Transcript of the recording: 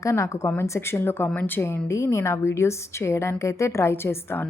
నాకు కామెంట్ సెక్షన్లో కామెంట్ చేయండి. నేను ఆ వీడియోస్ చేయడానికైతే ట్రై చేస్తాను.